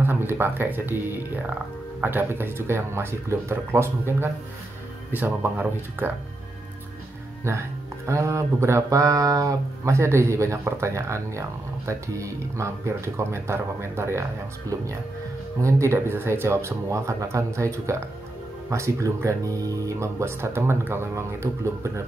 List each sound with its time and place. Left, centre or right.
0.0 s speech: right
8.1 s speech: right
15.6 s speech: right